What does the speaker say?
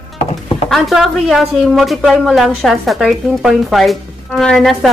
Ang 12 riyals, i-multiply mo lang siya sa 13.5. Mga nasa